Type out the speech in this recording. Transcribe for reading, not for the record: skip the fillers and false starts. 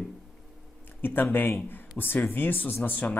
E também os Serviços Nacionais.